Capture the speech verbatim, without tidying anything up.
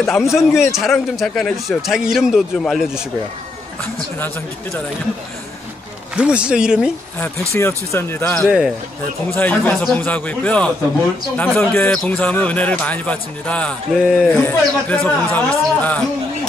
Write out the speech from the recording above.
남선교회 자랑 좀 잠깐 해주시죠. 자기 이름도 좀 알려주시고요. 남선교회 자랑이요? 누구시죠, 이름이? 네, 백승엽 집사입니다. 네. 네, 봉사 일부에서 봉사하고 있고요. 남선교회 봉사하면 은혜를 많이 받습니다. 네. 네, 그래서 봉사하고 있습니다.